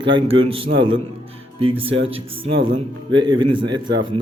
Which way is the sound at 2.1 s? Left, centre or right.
Right.